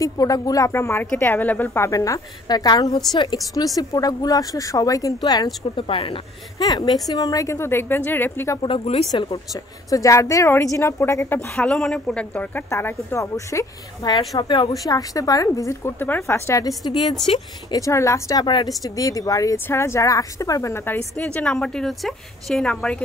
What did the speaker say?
প্রোডাক্টগুলো আপনার মার্কেটে অ্যাভেলেবেল পাবেন না, তার কারণ হচ্ছে এক্সক্লুসিভ প্রোডাক্টগুলো আসলে সবাই কিন্তু অ্যারেঞ্জ করতে পারে না। হ্যাঁ, ম্যাক্সিমামরাই কিন্তু দেখবেন যে রেপ্লিকা প্রোডাক্টগুলোই সেল করছে। সো যাদের অরিজিনাল প্রোডাক্ট, একটা ভালো মানের প্রোডাক্ট দরকার, তারা কিন্তু অবশ্যই ভাইয়ার শপে অবশ্যই আসতে পারেন, ভিজিট করতে পারেন। ফার্স্টে অ্যাড্রেসটি দিয়েছি, এছাড়া লাস্টে আবার অ্যাড্রেসটি দিয়ে দিব। আর এছাড়া যারা আসতে পারবেন না, তার স্ক্রিনের যে নাম্বারটি রয়েছে সেই নাম্বারে।